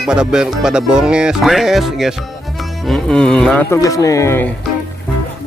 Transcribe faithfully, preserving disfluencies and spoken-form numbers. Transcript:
Pada ber, pada bonges, guys, guys. Mm-mm, mantul guys nih.